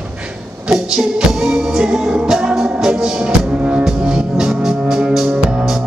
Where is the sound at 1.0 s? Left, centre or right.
Centre.